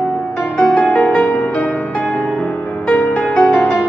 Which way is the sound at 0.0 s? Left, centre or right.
Centre.